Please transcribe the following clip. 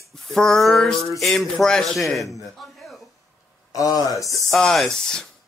First impression. On who? Us. Us.